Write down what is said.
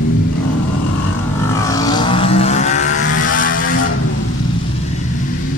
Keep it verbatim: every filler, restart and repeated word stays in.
(no speech)